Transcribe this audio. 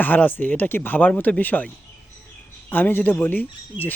হারাছে, এটা কি ভাবার মতো বিষয়? আমি যদি বলি যে।